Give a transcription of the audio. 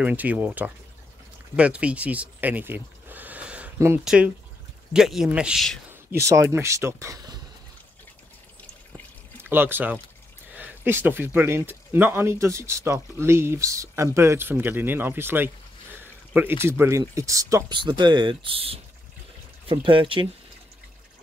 Into your water. Bird feces, anything. Number two, get your mesh, your side meshed up. Like so. This stuff is brilliant. Not only does it stop leaves and birds from getting in, obviously, but it is brilliant. It stops the birds from perching.